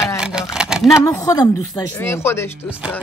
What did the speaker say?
انداختی؟ نه، من خودم دوست داشتم. ببین، خودش دوست داشت.